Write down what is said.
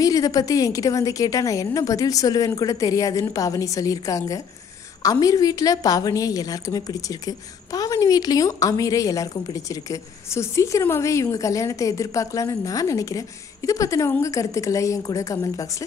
அமீர் இதை பற்றி என்கிட்ட வந்து கேட்டால் நான் என்ன பதில் சொல்லுவேன்னு கூட தெரியாதுன்னு பாவனி சொல்லியிருக்காங்க. அமீர் வீட்டில் பாவனியை எல்லாருக்குமே பிடிச்சிருக்கு, பாவனி வீட்லேயும் அமீரை எல்லாருக்கும் பிடிச்சிருக்கு. ஸோ சீக்கிரமாகவே இவங்க கல்யாணத்தை எதிர்பார்க்கலான்னு நான் நினைக்கிறேன். இதை பற்றின உங்கள் கருத்துக்களை என் கூட கமெண்ட் பாக்ஸில்.